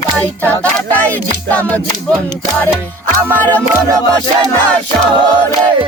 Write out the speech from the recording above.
কাইটা কাটাই দিতাম জীবন তারে, আমার মন বসে না শহরে।